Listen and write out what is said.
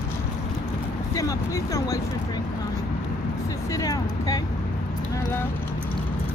Sima, please don't waste your drink, Mommy. Sit down, okay? My love.